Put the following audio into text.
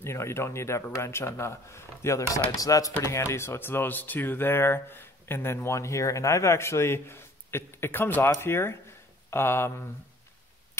You don't need to have a wrench on the other side. So that's pretty handy. So it's those two there and then one here. And I've actually, it comes off here.